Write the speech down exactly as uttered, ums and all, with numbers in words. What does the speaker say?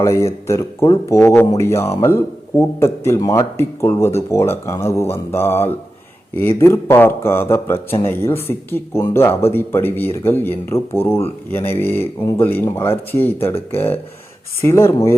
ஆலயத்திற்குள் போக முடியாமல் கூட்டத்தில் மாட்டிக்கொள்வது போல கனவு வந்தால் எதிர்பார்க்காத பிரச்சனையில் சிக்கிக்கொண்டு அவதிப்படுவீர்கள் என்று பொருள். எனவே உங்களின் வளர்ச்சியை தடுக்க சிலர் முயற்சி.